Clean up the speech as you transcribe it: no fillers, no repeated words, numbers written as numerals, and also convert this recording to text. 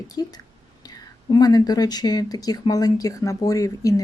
Petite. У мене, до речі, таких маленьких наборів і не